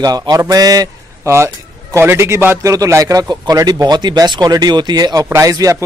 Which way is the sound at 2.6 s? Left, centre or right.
Right.